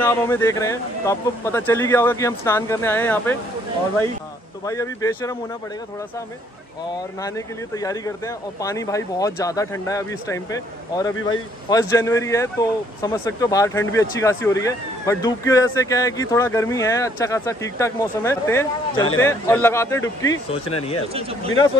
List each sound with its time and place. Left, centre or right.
0.0 s speech: centre
4.6 s speech: centre
7.2 s speech: centre
21.1 s speech: centre